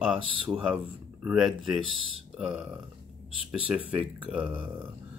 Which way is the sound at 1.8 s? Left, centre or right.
Left.